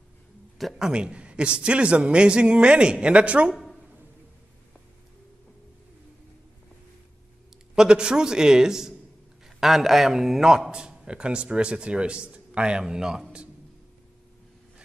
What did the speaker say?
I mean, it still is amazing many. Isn't that true? But the truth is, and I am not a conspiracy theorist, I am not.